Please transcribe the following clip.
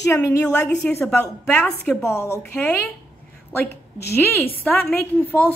Jam: A New Legacy is about basketball, okay? Like, geez, stop making false